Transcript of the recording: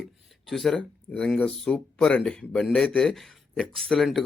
చూసారా, నిజంగా సూపర్ అండి. బండి అయితే ఎక్సలెంట్.